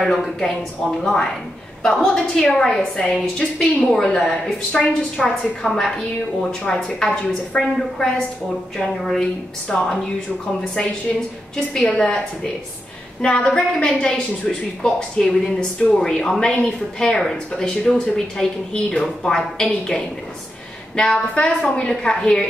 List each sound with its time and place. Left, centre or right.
0.0 s a woman's voice: centre
4.7 s a woman's voice: centre
5.6 s a woman's voice: centre
11.7 s a woman's voice: centre
13.2 s a woman's voice: centre